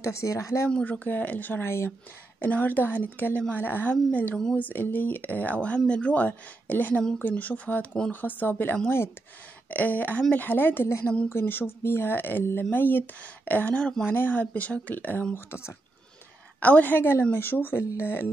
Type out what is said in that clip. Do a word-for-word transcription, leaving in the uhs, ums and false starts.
تفسير أحلام والرقية الشرعية. النهاردة هنتكلم على أهم الرموز اللي أو أهم الرؤى اللي إحنا ممكن نشوفها تكون خاصة بالأموات، أهم الحالات اللي إحنا ممكن نشوف بيها الميت، هنعرف معناها بشكل مختصر. أول حاجة لما يشوف.